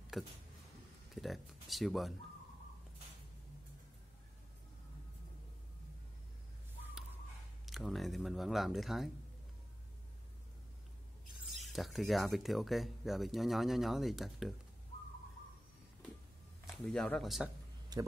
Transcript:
Cực kỳ đẹp, siêu bền. Con này thì mình vẫn làm để thái. Chặt thì gà vịt thì ok, gà vịt nhỏ nhỏ nhỏ nhỏ thì chặt được. Lưỡi dao rất là sắc.